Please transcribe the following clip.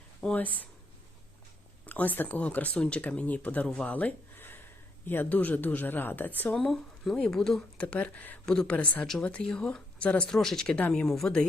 Ось. Ось такого красунчика мені подарували. Я дуже-дуже рада цьому. Ну і буду тепер пересаджувати його. Зараз трошечки дам йому води.